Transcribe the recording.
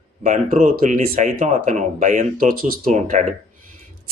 బంట్రోతుల్ని సైతం అతను భయంతో చూస్తూ ఉంటాడు.